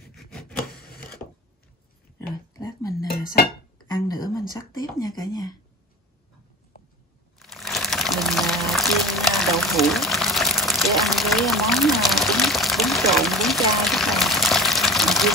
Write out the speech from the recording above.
Rồi lát mình sắc ăn nữa mình sắc tiếp nha cả nhà. Mình chiên đậu hũ để ăn với món bún trộn, bún chay các bạn. Mình chiên.